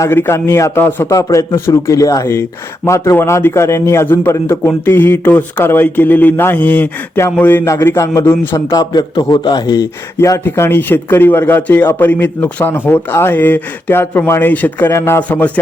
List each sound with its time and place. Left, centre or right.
0.1 s a man's voice: left
0.8 s speech: left
1.0 s a man's voice: left
7.9 s a man's voice: left
8.7 s a man's voice: left
10.2 s a man's voice: left
10.4 s speech: left
15.3 s speech: centre